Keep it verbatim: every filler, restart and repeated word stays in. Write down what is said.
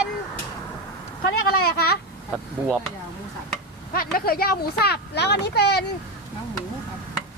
เขาเรียกอะไรอะคะ ผัดบวบ ผัดมะเขือยาวหมูสับ แล้วอันนี้เป็น น้ำหมูครับ